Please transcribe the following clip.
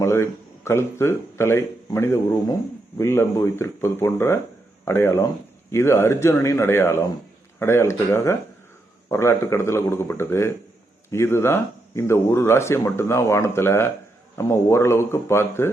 மலை கழுத்து, தலை, மனித உருவமும் வில் அம்பு வைத்திருப்பது போன்ற அடையாளம். இது அர்ஜுனனின் அடையாளம். அடையாளத்துக்காக வரலாற்று கடத்தில் கொடுக்கப்பட்டது. இதுதான் இந்த ஒரு ராசியை மட்டும்தான் வானத்தில் நம்ம ஓரளவுக்கு பார்த்து.